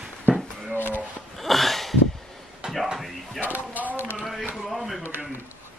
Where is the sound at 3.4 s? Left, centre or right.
Right.